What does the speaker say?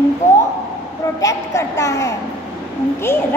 उनको प्रोटेक्ट करता है, उनकी।